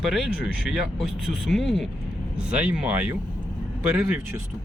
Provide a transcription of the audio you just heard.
Попереджую, що я ось цю смугу займаю переривчасту.